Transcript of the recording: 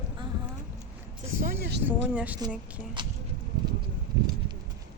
Ага. Це соняшники. Соняшники.